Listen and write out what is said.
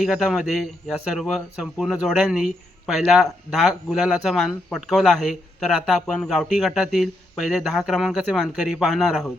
गटामध्ये या सर्व संपूर्ण जोड्यांनी पहिला 10 गुलालाचा मान पटकावला आहे. तर आता आपण गावठी गटातील पहिले 10 क्रमांकाचे मानकरी पाहणार आहोत.